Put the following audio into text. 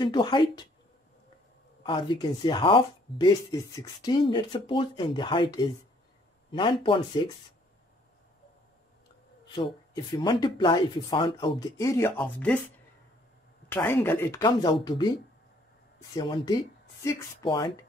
Into height, or we can say half, base is 16, let's suppose, and the height is 9.6. So if you multiply, if you find out the area of this triangle, it comes out to be 76.